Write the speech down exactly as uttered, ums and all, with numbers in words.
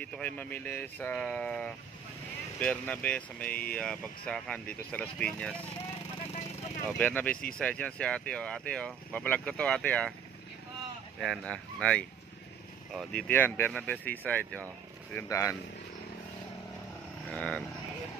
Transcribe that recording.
Dito kayo mamili sa Bernabe sa may uh, bagsakan dito sa Las Piñas. Oh, Bernabe Seaside yan si ate oh. Ate oh. Babalag ko to ate ah. Yan ah, nay. Oh, dito yan, Bernabe Seaside oh. Ito yung daan. Yan.